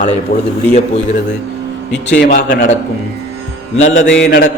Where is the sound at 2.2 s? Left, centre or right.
Left.